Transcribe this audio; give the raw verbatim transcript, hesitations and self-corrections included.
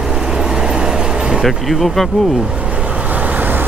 এটা কি গো কাকু?